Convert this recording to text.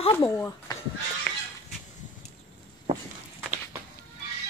Hết mùa.